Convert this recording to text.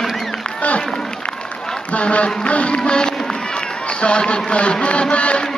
Sergeant Dave Morgan.